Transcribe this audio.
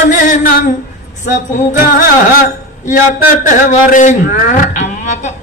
ඕනේ නම් සපුගා යටට වරෙන්. අම්මපා.